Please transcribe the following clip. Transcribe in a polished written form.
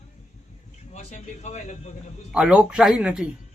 આ લોકશાહી નથી.